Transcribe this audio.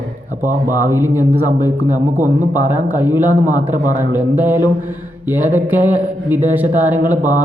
അപ്പോൾ ഭാവിയിൽ ഇനി എന്ത് സംഭവിക്കുന്നു നമുക്കൊന്നും പറയാൻ കഴിയില്ല എന്ന് മാത്രമേ പറയാനുള്ളൂ. എന്തായാലും ഏതൊക്കെ വിദേശ താരങ്ങൾ.